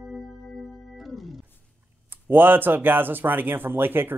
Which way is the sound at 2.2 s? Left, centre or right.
Right.